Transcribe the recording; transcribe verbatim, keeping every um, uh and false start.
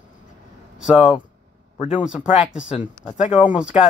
So we're doing some practicing. I think I almost got